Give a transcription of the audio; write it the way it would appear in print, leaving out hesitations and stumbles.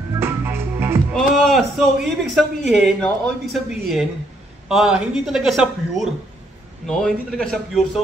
Oh, so ibig sabihin, no? O ibig sabihin, hindi talaga siya pure. No, hindi talaga siya pure. So